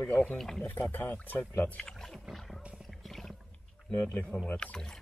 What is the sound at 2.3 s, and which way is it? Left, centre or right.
Roaring cats, centre.